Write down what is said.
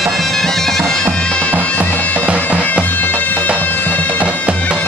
(no speech)